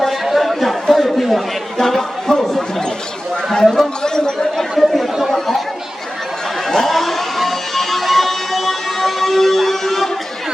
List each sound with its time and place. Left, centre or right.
0.3 s chatter: centre
1.8 s speech: centre
3.8 s chatter: centre
4.8 s chatter: centre
6.7 s music: centre